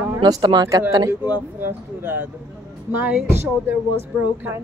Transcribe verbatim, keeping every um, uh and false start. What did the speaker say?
Nostamaan kättäni. Clavícula fraturada. My shoulder was broken.